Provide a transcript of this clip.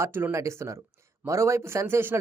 పార్టీలో నటిస్తున్నారు. మరోవైపు సెన్సేషనల్.